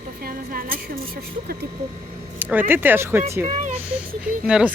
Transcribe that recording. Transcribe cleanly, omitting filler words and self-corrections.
Я не знаю, на що йому ця штука, типу. Ой, ти теж хотів. Не.